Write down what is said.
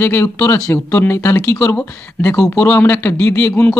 জায়গায় উত্তর আছে? উত্তর নেই। তাহলে কি করব? দেখো, উপরেও আমরা একটা ডি দিয়ে গুণ।